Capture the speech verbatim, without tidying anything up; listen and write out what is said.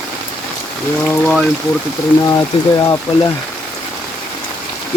Kawawa yung forty-three natin kaya pala.